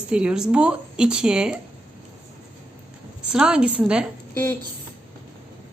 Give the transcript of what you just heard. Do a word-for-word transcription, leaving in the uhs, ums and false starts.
Gösteriyoruz. Bu iki. Sıra hangisinde? X.